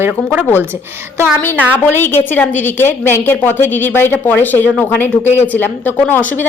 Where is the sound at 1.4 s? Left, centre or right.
Left.